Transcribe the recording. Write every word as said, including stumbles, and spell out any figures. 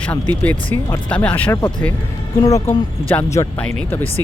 শান্তি পেয়েছি, অর্থাৎ আমি আসার পথে কোনো রকম যানজট পাইনি, তবে।